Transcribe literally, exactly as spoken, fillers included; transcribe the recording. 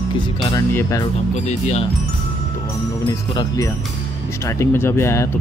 किसी कारण ये पैरोट हमको दे दिया, तो हम लोग ने इसको रख लिया। स्टार्टिंग में जब ये आया तो।